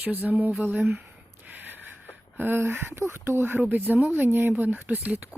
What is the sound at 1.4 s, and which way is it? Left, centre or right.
Gasp, right.